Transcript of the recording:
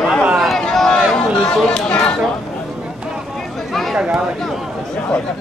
Cagada.